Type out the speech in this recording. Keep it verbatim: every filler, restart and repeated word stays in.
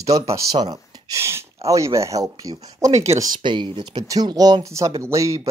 Dug by sunup. Shh, I'll even help you. Let me get a spade. It's been too long since I've been laid, but.